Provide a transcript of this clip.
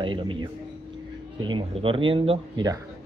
De lo mío. Seguimos recorriendo. Mirá.